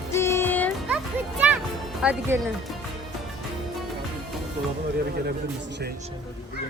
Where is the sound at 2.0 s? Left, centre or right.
Centre.